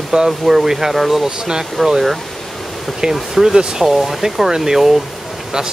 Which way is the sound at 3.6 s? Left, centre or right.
Right.